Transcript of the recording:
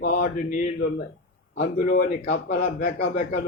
పాటు నీళ్లున్నాయి. అందులోని కప్పల బెకబెకలు.